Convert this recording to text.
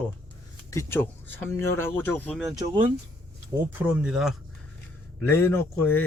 뒤쪽 3열하고 저 후면 쪽은 5%입니다. 레이너 거에.